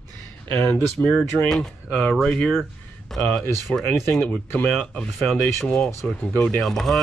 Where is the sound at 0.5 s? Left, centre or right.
Left.